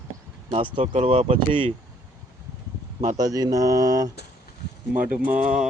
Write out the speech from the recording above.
નાસ્તો કરવા પછી માતાજીના મઢમાં.